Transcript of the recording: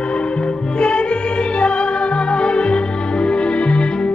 Querida.